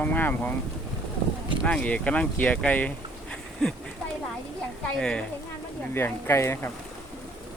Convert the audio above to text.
งามๆของ นางเอกกำลังเขี่ยไก่ ไก่หลายเลี้ยงไก่ เออ เลี้ยงงานมาเลี้ยง เลี้ยงไก่นะครับ